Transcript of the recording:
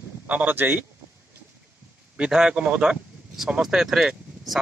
ଆମର ଜେଇ, ବିଧାୟକ ମହୋଦୟ ସମସ୍ତେ ଏଥିରେ।